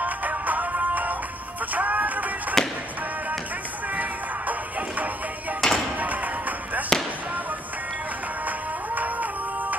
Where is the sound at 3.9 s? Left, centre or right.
Right.